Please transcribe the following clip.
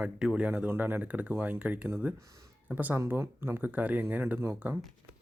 അടിപൊളിയാണ്. അതുകൊണ്ടാണ് ഇടയ്ക്കിടയ്ക്ക് വാങ്ങി കഴിക്കുന്നത്. അപ്പോൾ സംഭവം നമുക്ക് കറി എങ്ങനെയുണ്ടെന്ന് നോക്കാം.